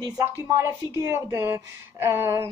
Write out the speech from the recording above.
Des arguments à la figure de.